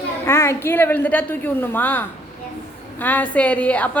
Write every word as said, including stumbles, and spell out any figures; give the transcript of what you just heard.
ஆ, கீழே விழுந்துட்டா தூக்கி விடணுமா? ஆ, சரி. அப்புறம்.